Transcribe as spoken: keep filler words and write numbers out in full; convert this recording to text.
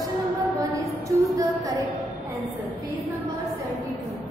Question number one is choose the correct answer. Page number seventy-two.